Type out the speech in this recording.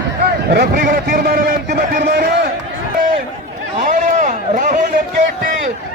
ರೆಫ್ರಿಗಳ ತೀರ್ಮಾನವೇ ಅಂತಿಮ ತೀರ್ಮಾನ. ಆರ್ಯ ರಾಹುಲ್ MKT.